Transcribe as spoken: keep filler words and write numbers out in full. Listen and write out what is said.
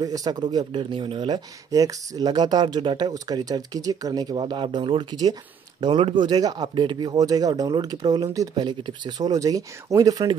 ऐसा करोगे अपडेट नहीं होने वाला है। एक लगातार जो डाटा है उसका रिचार्ज कीजिए, करने के बाद आप डाउनलोड कीजिए, डाउनलोड भी हो जाएगा, अपडेट भी हो जाएगा। और डाउनलोड की प्रॉब्लम थी तो पहले की टिप्स से सोल्व हो जाएगी। उम्मीद फ्रेंड।